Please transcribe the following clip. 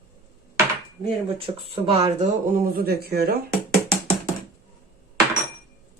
1,5 su bardağı unumuzu döküyorum.